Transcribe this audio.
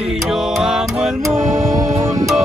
Yo amo el mundo.